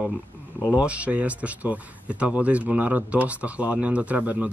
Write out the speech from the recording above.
Loše jeste što je ta voda iz bunara dosta hladna i onda treba jedno